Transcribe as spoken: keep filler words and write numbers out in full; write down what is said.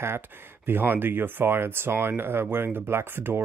Hat behind the "You're fired" sign, uh, wearing the black fedora.